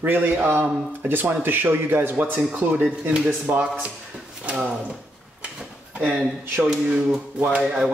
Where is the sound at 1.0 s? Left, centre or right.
Right.